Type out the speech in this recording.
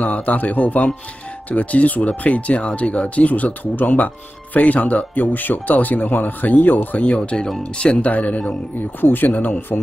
啊，大腿后方这个金属的配件啊，这个金属色涂装吧，非常的优秀。造型的话呢，很有这种现代的那种酷炫的那种风。